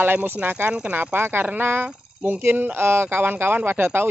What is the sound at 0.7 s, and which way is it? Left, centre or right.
Speech, right.